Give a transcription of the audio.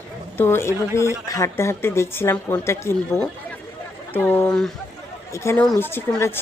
তো এভাবেই হাঁটতে হাঁটতে দেখছিলাম কোনটা কিনবো। তো এখানেও মিষ্টি কুমড়া।